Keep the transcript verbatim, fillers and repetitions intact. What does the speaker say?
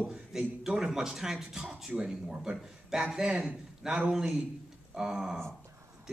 They don't have much time to talk to you anymore. But back then, not only uh,